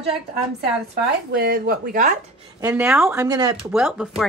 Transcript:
I'm satisfied with what we got. And now I'm gonna, well, before